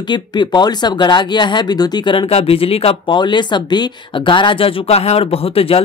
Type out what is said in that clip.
क्योंकि पोल सब गड़ा गया है, विद्युतीकरण का बिजली का पोले सब भी गाड़ा जा चुका है और बहुत जल्द।